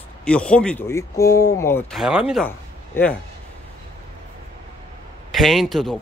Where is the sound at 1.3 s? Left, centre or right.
Left.